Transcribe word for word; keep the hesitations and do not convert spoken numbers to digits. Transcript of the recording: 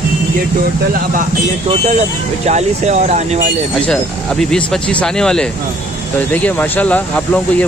ये टोटल अब ये टोटल चालीस है और आने वाले। अच्छा, अभी बीस पच्चीस आने वाले। हाँ। तो देखिए माशाल्लाह आप लोगों को ये।